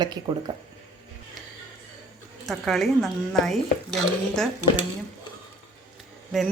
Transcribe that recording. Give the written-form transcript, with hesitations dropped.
ഇളക്കി കൊടുക്കാം. തക്കാളി നന്നായി വെന്ത് ഉടഞ്ഞും.